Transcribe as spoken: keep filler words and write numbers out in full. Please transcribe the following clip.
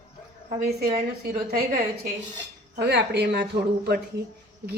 હવે સેવાઈનો શીરો થઈ ગયો છે. હવે આપણે એમાં થોડું ઉપરથી ઘી.